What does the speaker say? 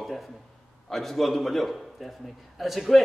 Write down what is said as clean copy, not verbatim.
Definitely. I just go and do my job. Definitely. And it's a great